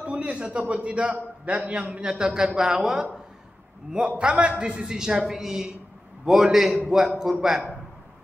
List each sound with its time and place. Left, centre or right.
0.0 s a man's voice: right
4.2 s a woman's voice: right